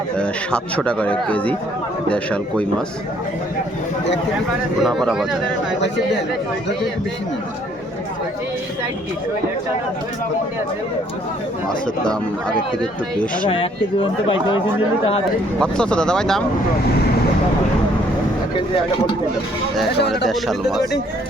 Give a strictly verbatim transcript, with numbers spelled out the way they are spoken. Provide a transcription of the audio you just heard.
সাতশো টাকা কেজি দেশাল কই মাছ, ঘোনাপাড়া বাজার। মাছের দাম আগের থেকে একটু বেশি। এক কেজি কত চাচ্ছ দাদা ভাই দাম? একেবারে দেড়শাল মাছ।